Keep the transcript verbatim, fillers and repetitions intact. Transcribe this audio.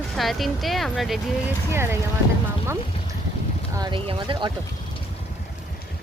সাড়ে তিনটে, আমরা রেডি হয়ে গেছি। আর এই আমাদের মামাম আর এই আমাদের অটো।